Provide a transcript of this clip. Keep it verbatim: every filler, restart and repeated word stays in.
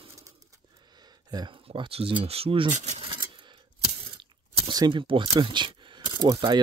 É, quartzozinho sujo. Sempre importante cortar aí.